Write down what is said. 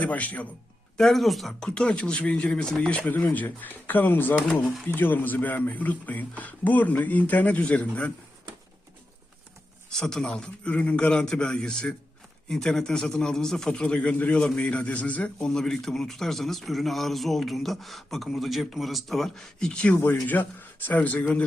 Başlayalım. Değerli dostlar, kutu açılışı ve incelemesine geçmeden önce kanalımıza abone olup videolarımızı beğenmeyi unutmayın. Bu ürünü internet üzerinden satın aldım. Ürünün garanti belgesi. İnternetten satın aldığınızda fatura da gönderiyorlar mail adresinize. Onunla birlikte bunu tutarsanız ürüne arıza olduğunda, bakın burada cep numarası da var. 2 yıl boyunca servise gönder.